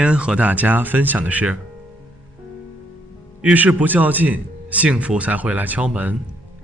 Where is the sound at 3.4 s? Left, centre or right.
Centre.